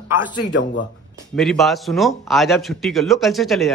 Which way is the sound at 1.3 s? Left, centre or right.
Centre.